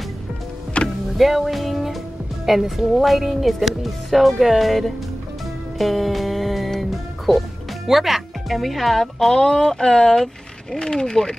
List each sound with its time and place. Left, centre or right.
0.8 s music: centre
2.4 s a woman's voice: centre
5.8 s music: centre
9.3 s speech: centre
10.8 s speech: centre